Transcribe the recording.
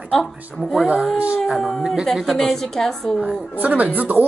いてありました。もうこれがネタと Himeji Castle. それまでずっと。